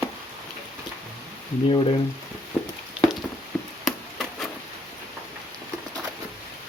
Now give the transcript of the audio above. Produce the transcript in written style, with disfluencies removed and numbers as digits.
ഇനി എവിടെയാണ്?